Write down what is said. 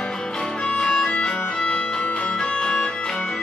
(no speech)